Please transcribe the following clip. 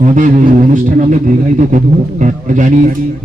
আমাদের এই অনুষ্ঠান আমরা দীর্ঘায়িত করবো, কারণ আমরা জানি।